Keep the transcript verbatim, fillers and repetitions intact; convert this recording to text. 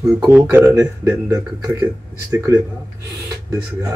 向こうからね、連絡かけしてくればですが。